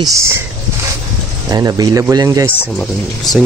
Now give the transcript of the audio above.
Ayan, available yan guys. Gusto.